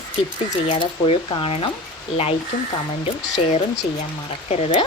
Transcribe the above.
Skip ചെയ്യാതെ full കാണണം. ലൈക്കും കമൻറ്റും ഷെയറും ചെയ്യാൻ മറക്കരുത്.